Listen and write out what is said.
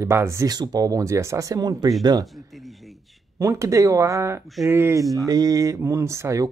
Baze sou pawòl Bondye a. Sa se moun pridan. Moun ki deyò a rele moun sa yo.